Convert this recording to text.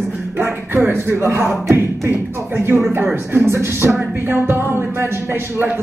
Like a curse, feel the heartbeat, beat of the universe. Such a shine beyond all imagination, like the